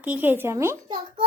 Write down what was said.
কি খেয়েছি আমি?